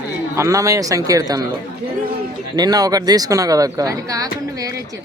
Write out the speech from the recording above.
అన్నమయ్య సంకీర్తనలు నిన్న ఒకటి తీసుకున్నా కదక్క. అది కాకుండా వేరే చెప్పు.